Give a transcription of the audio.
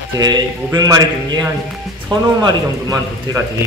제 500마리 중에 한 서너 마리 정도만 도태가 되게.